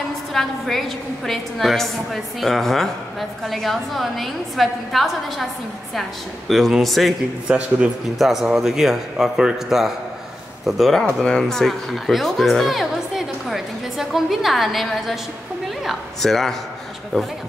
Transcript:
É misturado verde com preto, né? Alguma coisa assim. Aham. Vai ficar legalzona, hein? Você vai pintar ou você vai deixar assim? O que você acha? Eu não sei, o que você acha que eu devo pintar essa roda aqui, ó? Olha a cor que tá. Tá dourado, né? Não sei que cor que eu gostei da cor. Tem que ver se vai combinar, né? Mas eu acho que ficou bem legal. Será? Acho que vai ficar legal.